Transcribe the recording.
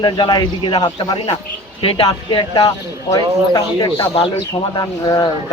জ্বালা এইদিকে হাঁটতে পারি না, সেটা আজকে একটা ওই মোটামুটি একটা ভালোই সমাধান।